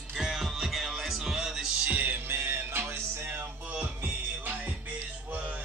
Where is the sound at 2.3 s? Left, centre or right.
Right.